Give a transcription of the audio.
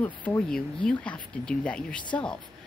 It for you. You have to do that yourself.